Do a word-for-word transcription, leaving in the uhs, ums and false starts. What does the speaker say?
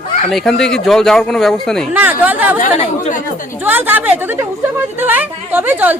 মানে এখান থেকে কি জল যাওয়ার কোনো ব্যবস্থা নেই? না, জল দেওয়ার অবস্থা নাই। জল যাবে যদি এটা উঁচু করে দিতে হয় তবে জল।